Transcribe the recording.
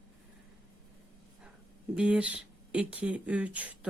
1, 2, 3,